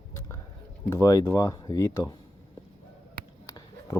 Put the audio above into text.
2,2 Віто.